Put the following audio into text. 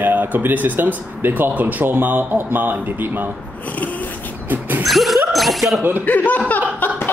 Computer systems, they call control mile, alt mile, and delete mile. I gotta.